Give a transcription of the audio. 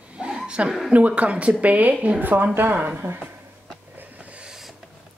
Som nu er kommet tilbage ind foran døren her.